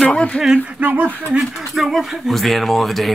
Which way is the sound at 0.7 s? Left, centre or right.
Right.